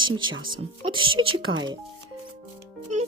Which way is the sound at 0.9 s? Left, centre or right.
Centre.